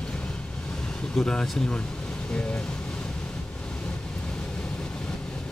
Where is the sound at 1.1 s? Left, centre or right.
Centre.